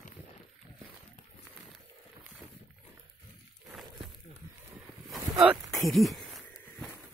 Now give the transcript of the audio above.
Theri.